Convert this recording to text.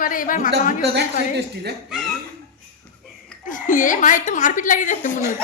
এবার মাখামাখি হতেই পারে। টেস্টি দেখ। এ মা, তো মারপিট লাগিয়ে যাচ্ছে মনে হচ্ছে।